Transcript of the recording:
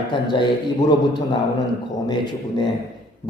탄 자의 입으로부터 나오는 검의 죽음에.